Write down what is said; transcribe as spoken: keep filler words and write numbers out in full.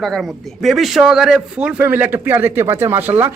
টাকার মধ্যে। বেবি সহকারে ফুল ফ্যামিলি একটা পেয়ার দেখতে পাচ্ছেন মার্শাল্লাহ।